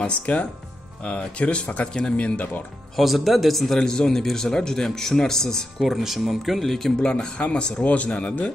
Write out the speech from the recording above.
Balansga kirish faqatgina menda bor. Hozirda децентрализованный birjalar juda ham tushunarsiz ko'rinishi mumkin, lekin bularni hammasi rivojlanadi.